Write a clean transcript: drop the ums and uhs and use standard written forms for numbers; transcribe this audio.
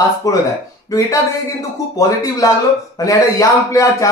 Pass করে দেয়। তো এটা দেখে কিন্তু খুব পজিটিভ লাগলো, মানে একটা ইয়াং প্লেয়ার।